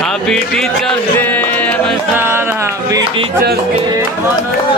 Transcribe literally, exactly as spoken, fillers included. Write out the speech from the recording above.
Happy Teachers Day, sir. Happy Teachers Day.